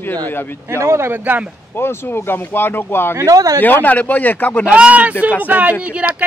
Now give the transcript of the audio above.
Endowooza bwegamba. Nsubuga mukwano gwange. Ye honorable yekka gwe nalindidde Nsubuga anyiigira.